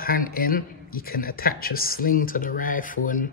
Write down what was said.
Hunting, you can attach a sling to the rifle and